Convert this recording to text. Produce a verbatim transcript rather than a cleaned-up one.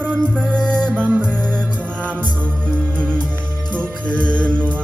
รนเปรบำเรอความสุข ทุกคืน